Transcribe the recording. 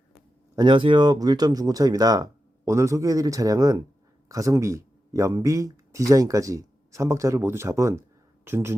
안녕하세요. 무길점 중고차입니다. 오늘 소개해드릴 차량은 가성비, 연비, 디자인까지 3박자를 모두 잡은 준준.